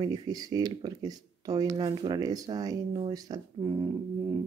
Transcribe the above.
Muy difícil porque estoy en la naturaleza y no está.